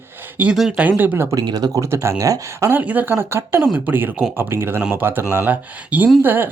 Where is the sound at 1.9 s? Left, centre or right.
Right.